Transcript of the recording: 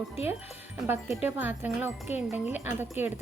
പൊട്ടിയ ബക്കറ്റോ പാത്രങ്ങളോ ഒക്കെ ഉണ്ടെങ്കിൽ അതൊക്കെ എടുത്ത്.